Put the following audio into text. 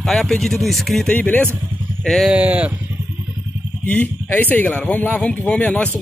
Tá aí a pedido do inscrito aí, beleza? E é isso aí, galera. Vamos lá, vamos que vamos, é nóis.